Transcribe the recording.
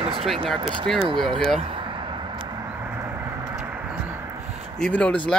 Straighten out the steering wheel here. Even though this